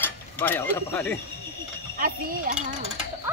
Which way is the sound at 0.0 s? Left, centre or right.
Centre.